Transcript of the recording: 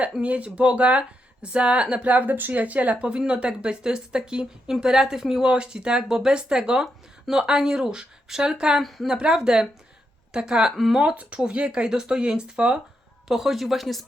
Mieć Boga za naprawdę przyjaciela. Powinno tak być. To jest taki imperatyw miłości, tak? Bo bez tego, no ani rusz. Wszelka naprawdę taka moc człowieka i dostojeństwo pochodzi właśnie z